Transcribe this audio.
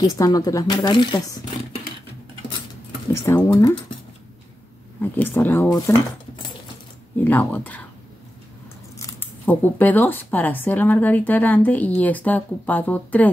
Aquí están las de las margaritas. Está una, aquí está la otra y la otra. Ocupé dos para hacer la margarita grande y esta ha ocupado tres.